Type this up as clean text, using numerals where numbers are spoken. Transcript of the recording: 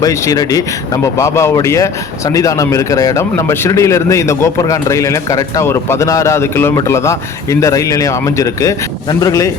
ஷிரடி நம்ம பாபாவுடைய சன்னிதானம் இருக்கிற இடம். நம்ம ஷிரடியிலிருந்து இந்த கோப்பர்கான் ரயில் நிலையம் கரெக்டாக ஒரு 16வது கிலோமீட்டரில் தான் இந்த ரயில் நிலையம் அமைஞ்சிருக்கு. நண்பர்களே,